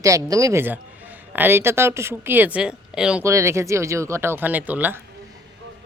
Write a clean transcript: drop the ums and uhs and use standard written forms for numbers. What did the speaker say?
এটা একদমই ভেজা, আর এটা তাও একটু শুকিয়েছে, এরকম করে রেখেছি। ওই যে ওই কটা ওখানে তোলা।